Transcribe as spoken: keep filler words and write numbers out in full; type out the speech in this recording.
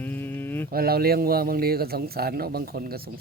ม ว่าเราเลี้ยงวัวบางทีก็สงสารเนาะบางคนก็สง